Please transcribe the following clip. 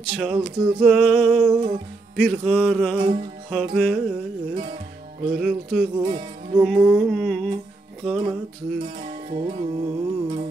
Çaldı da bir kara haber, kırıldı kolumun kanadı kolu.